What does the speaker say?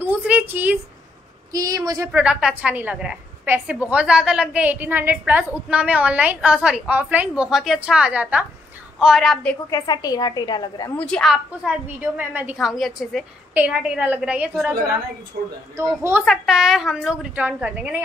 दूसरी चीज़ कि मुझे प्रोडक्ट अच्छा नहीं लग रहा है, पैसे बहुत ज़्यादा लग गए, 1800 प्लस, उतना में ऑफलाइन बहुत ही अच्छा आ जाता। और आप देखो कैसा टेढ़ा टेढ़ा लग रहा है, मुझे आपको शायद वीडियो में मैं दिखाऊंगी अच्छे से, टेढ़ा टेढ़ा लग रहा है ये थोड़ा थोड़ा, तो हो सकता है हम लोग रिटर्न कर देंगे। नहीं।